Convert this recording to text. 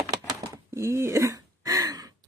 І.